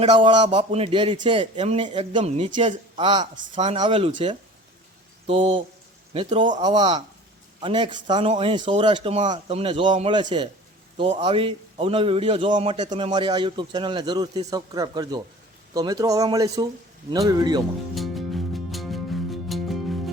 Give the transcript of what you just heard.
આંગડાવાળા બાપુની ડેરી છે, એમની એકદમ નીચે જ આ સ્થાન આવેલું છે. તો મિત્રો, આવા અનેક સ્થાનો અહીં સૌરાષ્ટ્રમાં તમને જોવા મળે છે. તો આવી અવનવી વિડીયો જોવા માટે તમે મારી આ યુટ્યુબ ચેનલને જરૂરથી સબસ્ક્રાઈબ કરજો. તો મિત્રો, હવે મળીશું નવી વિડીયોમાં.